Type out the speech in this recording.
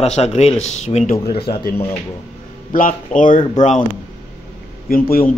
Sa grills, window grills natin mga bro. Black or brown. Yun po yung